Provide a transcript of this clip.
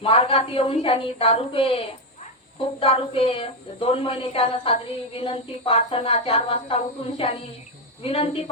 मार्गात येऊन शानी दारू पे, खूप दारू पे. 2 महिने त्यानं साजरी विनंती प्रार्थना, 4 वाजता उठून शानी विनंती.